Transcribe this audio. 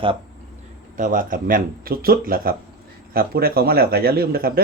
ครับ แต่ว่ากับแม่นสุดๆล่ะครับ ครับผู้ใดเข้ามาแล้วก็อย่าลืมนะครับเด้อ